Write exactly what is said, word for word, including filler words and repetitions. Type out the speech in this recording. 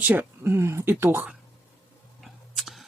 М, итог.